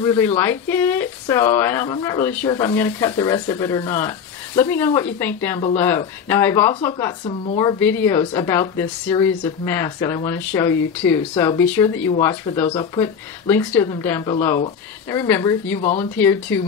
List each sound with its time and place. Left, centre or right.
0.0 s speech: centre
15.8 s speech: centre
16.2 s speech: centre